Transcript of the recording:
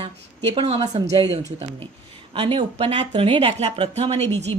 તે પણ હું આમાં સમજાવી દઉં છું તમને. અને ઉપરના ત્રણેય દાખલા પ્રથમ અને બીજી.